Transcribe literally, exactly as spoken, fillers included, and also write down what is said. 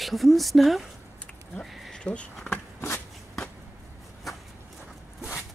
Ovens now. Yeah, it does.